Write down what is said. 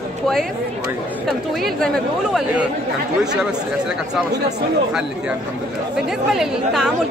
كويس؟ كويس. كان طويل زي ما بيقولوا ولا إيه؟ كان طويل شوية بس الأسئلة كانت صعبة شوية، بس اتحلت يعني الحمد لله. بالنسبة للتعامل.